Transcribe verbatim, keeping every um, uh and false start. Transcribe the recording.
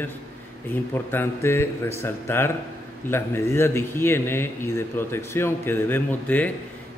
Es importante resaltar las medidas de higiene y de protección que debemos de